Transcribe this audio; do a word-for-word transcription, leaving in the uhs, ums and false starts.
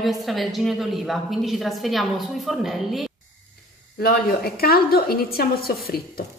Extravergine d'oliva, quindi ci trasferiamo sui fornelli. L'olio è caldo, iniziamo il soffritto.